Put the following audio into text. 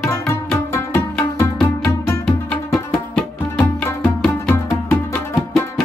(no speech)